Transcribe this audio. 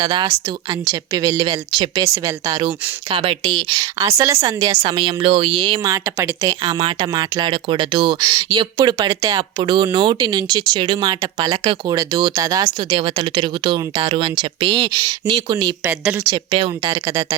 తదాస్తు అని చెప్పి చెప్పేసి వెళ్తారు. కాబట్టి అసలు సంధ్యా సమయంలో ఏ మాట పడితే ఆ మాట మాట్లాడకూడదు. ఎప్పుడు పడితే అప్పుడు నోటి నుంచి చెడు మాట పలకకూడదు. తదాస్తు దేవతలు తిరుగుతూ ఉంటారు అని చెప్పి నీకు నీ పెద్దలు చెప్పే ఉంటారు కదా.